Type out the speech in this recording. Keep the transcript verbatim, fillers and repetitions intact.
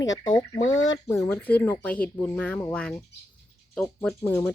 นี่ก็ตกเมิดมือเมิดคืนนกไปเฮ็ดบุญมาเมื่อวาน ตกเมิดมือเมิด